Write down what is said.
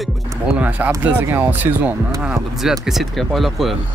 Bo'ldi, mana shu Abdulaziz ekan hozir sezyapman. Mana bu девятка сетка poylab qo'yildi.